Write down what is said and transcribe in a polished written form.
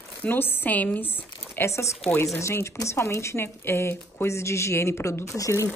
No Semes, essas coisas, gente, principalmente, né, coisas de higiene, produtos de limpeza.